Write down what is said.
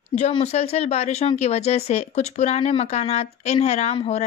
जो मुसलसल बारिशों की वजह से कुछ पुराने मकानात इनहराम हो रहे।